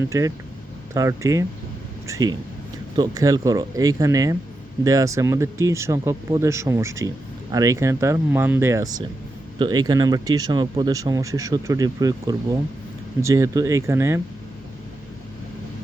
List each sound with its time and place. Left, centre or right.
0.0 s speech: centre